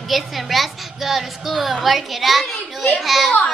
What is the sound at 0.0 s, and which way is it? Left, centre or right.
A woman's voice, centre.